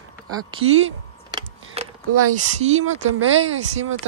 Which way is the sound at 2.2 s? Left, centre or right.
Right.